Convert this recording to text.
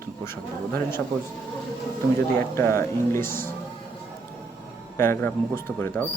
পোশাক দেবো। ধরেন সাপোজ তুমি যদি একটা ইংলিশ প্যারাগ্রাফ মুখস্থ করে দাও।